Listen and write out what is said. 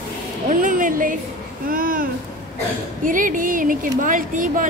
ஒன்றும் இல்லை. இருடி, இன்னைக்கு பால் தீபாவளி.